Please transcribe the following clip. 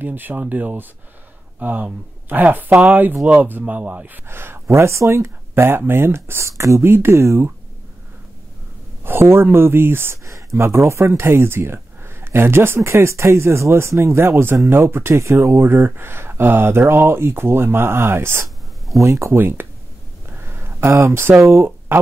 Sean Dills. I have five loves in my life. Wrestling, Batman, Scooby-Doo, horror movies, and my girlfriend Tasia. And just in case Tasia is listening, that was in no particular order. They're all equal in my eyes. Wink, wink. So I